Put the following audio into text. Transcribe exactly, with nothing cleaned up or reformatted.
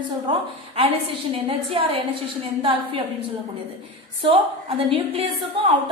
சொல்றோம்? Ionization energy or ionization enthalpy அப்படின்னு சொல்லக்கூடியது. ஸோ அந்த நியூக்ளியஸுக்கும் அவுட்டர்.